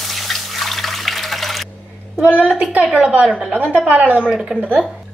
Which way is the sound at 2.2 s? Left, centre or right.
Right.